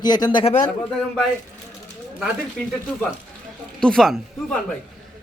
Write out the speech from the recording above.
কি আইটেম দেখাবেন? তারপর দেখেন ভাই, নাদির প্রিন্টের তুফান। তুফান। তুফান ভাই।